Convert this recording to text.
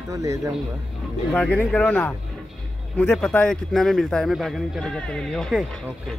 तो ले जाऊंगा। बार्गेनिंग करो ना, मुझे पता है कितना में मिलता है, मैं बार्गेनिंग करेगा तेरे लिए, ओके? ओके।